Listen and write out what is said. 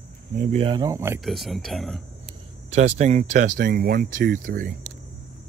Maybe I don't like this antenna. Testing, testing, 1, 2, 3.